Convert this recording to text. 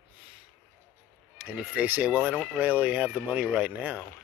And if they say, well, I don't really have the money right now,